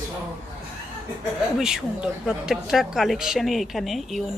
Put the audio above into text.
খুবই সুন্দর প্রত্যেকটা কালেকশনই এখানে ইউনিক।